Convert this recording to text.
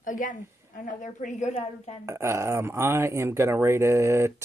Again, another pretty good out of 10. I am going to rate it.